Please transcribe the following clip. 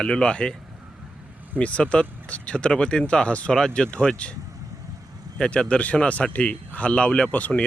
आलेलो आहे. मी सतत छत्रपतींचा हा स्वराज्य ध्वज याच्या दर्शनासाठी हा लावल्यापासून.